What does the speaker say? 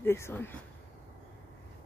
This one.